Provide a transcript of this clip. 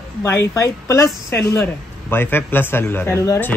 Wifi plus cellular है। Wifi plus cellular है।